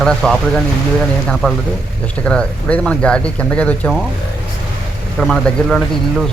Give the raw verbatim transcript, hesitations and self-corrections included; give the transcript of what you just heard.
ఇక్కడ షాపులు కానీ ఇల్లు కానీ ఏం కనపడలేదు. జస్ట్ ఇక్కడ ఇప్పుడైతే మనం ఘాటి కిందకైతే వచ్చాము. ఇక్కడ మన దగ్గరలో అనేది ఇల్లు.